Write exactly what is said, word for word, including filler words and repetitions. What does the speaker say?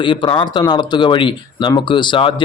ഈ പ്രാർത്ഥന നടത്തുക വഴി നമുക്ക് സാധ്യ.